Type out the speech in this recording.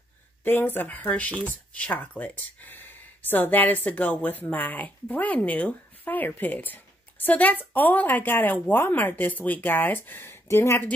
things of Hershey's chocolate. So that is to go with my brand new fire pit. So that's all I got at Walmart this week, guys. Didn't have to do